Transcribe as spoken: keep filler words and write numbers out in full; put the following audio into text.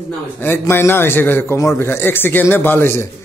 এক মাইনা হৈছে কৈছে কমৰ বিষাই, এক ছেকেণ্ডে ভাল হৈছে।